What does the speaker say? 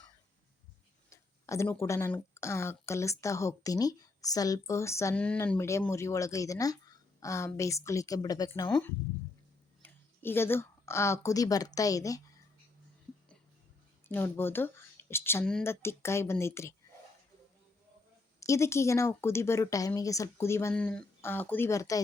ಅದನ್ನು ಕೂಡ ನಾನು ಕಲಿಸ್ತಾ ಹೋಗ್ತೀನಿ. ಸ್ವಲ್ಪ ಸಣ್ಣ ಮೀಡಿಯಮ್ ಉರಿ ಒಳಗೆ ಇದನ್ನು ಬೇಯಿಸ್ಕೊಳಿಕ್ಕೆ ಬಿಡ್ಬೇಕು ನಾವು. ಈಗ ಅದು ಕುದಿ ಬರ್ತಾ ಇದೆ, ನೋಡ್ಬೋದು ಎಷ್ಟು ಚಂದ ತಿಕ್ಕಾಗಿ ಬಂದೈತ್ರಿ. ಇದಕ್ಕೀಗ ನಾವು ಕುದಿ ಬರೋ ಟೈಮಿಗೆ ಸ್ವಲ್ಪ ಕುದಿ ಬರ್ತಾ.